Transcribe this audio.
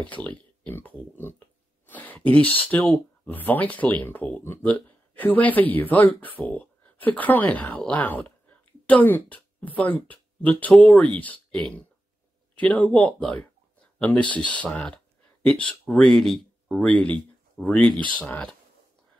Vitally important. It is still vitally important that whoever you vote for, for crying out loud, don't vote the Tories in. Do you know what, though? And this is sad. It's really, really, really sad.